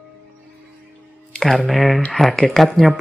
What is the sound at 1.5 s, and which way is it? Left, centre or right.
Speech, centre.